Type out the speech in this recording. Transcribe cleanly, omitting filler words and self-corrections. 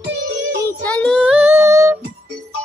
Salut.